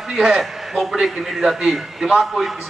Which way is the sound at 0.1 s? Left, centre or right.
Centre.